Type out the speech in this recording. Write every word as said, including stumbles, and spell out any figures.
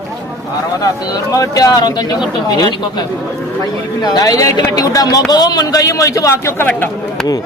അറുപതാ തീർമ്മ വെട്ടിയാ അറുപത്തഞ്ചും കിട്ടും ബിരിയാണിക്കൊക്കെ. ധൈര്യമായിട്ട് വെട്ടിക്കൂട്ടാ. മുഖവും മുൻകൈയും ഒഴിച്ച് ബാക്കിയൊക്കെ വെട്ടാം. ഉം.